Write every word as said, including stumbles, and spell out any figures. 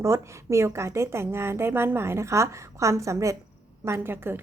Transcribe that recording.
รสมีโอกาสได้แต่งงานได้มั่นหมายนะคะ ความสำเร็จมันจะเกิด